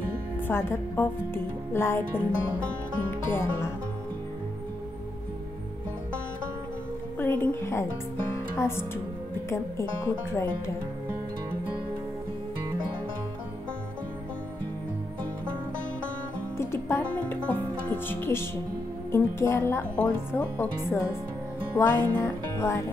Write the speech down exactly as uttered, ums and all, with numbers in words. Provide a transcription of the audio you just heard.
Father of the library movement in Kerala. Reading helps us to become a good writer. The Department of Education in Kerala also observes Vayana Vara.